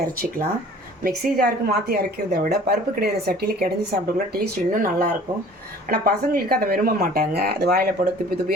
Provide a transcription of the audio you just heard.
அரைச்சிக்கலாம். மிக்ஸி ஜாருக்கு மாற்றி அரைக்கிறத விட பருப்பு கிடைக்கிற சட்டியில் கிடஞ்சி சாப்பிடக்குள்ள டேஸ்ட் இன்னும் நல்லாயிருக்கும். ஆனால் பசங்களுக்கு அதை விரும்ப மாட்டாங்க. அது வாயில் போட துப்பி துப்பி.